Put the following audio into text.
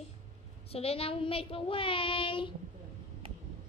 So then I will make the way.